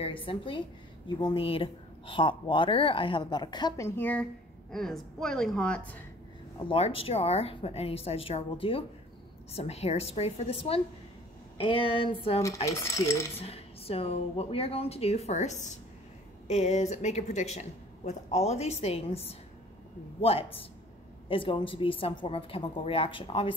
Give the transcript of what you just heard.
Very simply, you will need hot water. I have about a cup in here, and it is boiling hot. A large jar, but any size jar will do. Some hairspray for this one, and some ice cubes. So what we are going to do first is make a prediction. With all of these things, what is going to be some form of chemical reaction? Obviously,